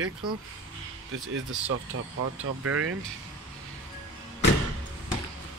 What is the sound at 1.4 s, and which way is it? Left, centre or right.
Speech, right.